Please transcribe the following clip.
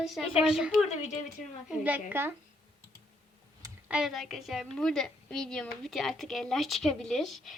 Neyse arkadaşlar, burada videoyu bitirelim arkadaşlar. Bir dakika. Evet arkadaşlar, burada videomuz bitiyor. Artık eller çıkabilir.